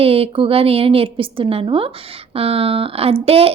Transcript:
ఎక్కువగా నేనే నేర్పిస్తున్నాను. అంటే.